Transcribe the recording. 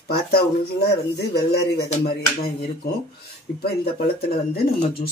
பார்த்தா உள்ள வந்து வெள்ளரி விதை மாதிரியே தான் இருக்கும். இப்போ இந்த பழத்தில் வந்து நம்ம ஜூஸ்.